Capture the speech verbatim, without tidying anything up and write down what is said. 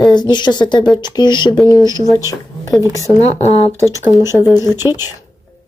Zniszczę sobie te beczki, żeby nie używać Kewiksona, a apteczkę muszę wyrzucić.